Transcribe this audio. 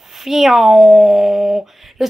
Fiao. Lo